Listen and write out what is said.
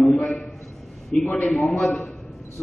ముంబై. ఇంకోటి మొహమ్మద్.